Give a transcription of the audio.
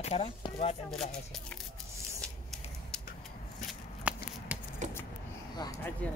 ترى راحت عند العسل. راح.